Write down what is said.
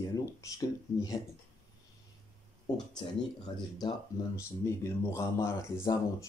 ديالو بشكل نهائي، وبالتالي غادي يبدا ما نسميه بالمغامرات، les aventures.